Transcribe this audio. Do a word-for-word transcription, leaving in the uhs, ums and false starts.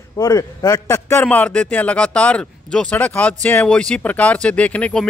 और टक्कर मार देते हैं। लगातार जो सड़क हादसे हैं वो इसी प्रकार से देखने को।